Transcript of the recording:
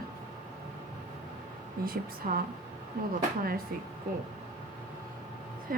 24로 나타낼 수 있고, 세